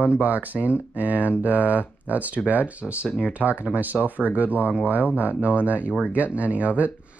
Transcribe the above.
Unboxing, and that's too bad because I was sitting here talking to myself for a good long while, not knowing that you weren't getting any of it.